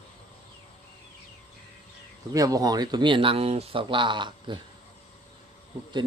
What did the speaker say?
ตัวเมียบ่ฮ้องนี่ ตัวเมียนั่งสักลาก แต่